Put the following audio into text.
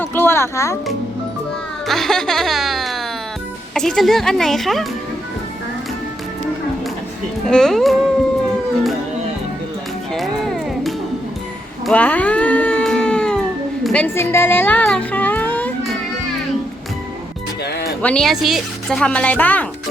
กลัวเหรอคะ อาชิจะเลือกอันไหนคะ โอ เค ว้าว เป็นซินเดอเรลล่าเหรอคะ วันนี้อาชิจะทำอะไรบ้าง